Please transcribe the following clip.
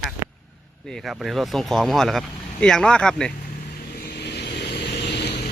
นี่ครับวันนี้รถส่งของมาฮอดแล้วครับอีอย่างน้อยครับนี่